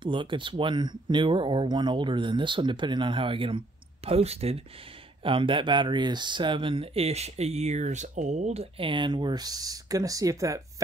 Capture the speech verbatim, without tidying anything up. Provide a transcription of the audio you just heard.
Look, it's one newer or one older than this one, depending on how I get them posted. Um, that battery is seven-ish years old, and we're gonna see if that